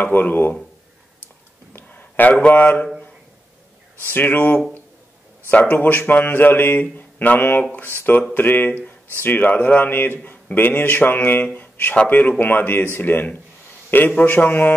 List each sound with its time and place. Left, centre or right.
0.0 s speech: left
1.7 s a sound: left
4.0 s a man's voice: left